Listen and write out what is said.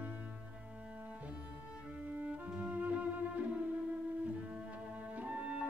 (no speech)